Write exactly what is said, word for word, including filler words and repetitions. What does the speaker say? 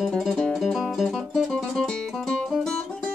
(no speech)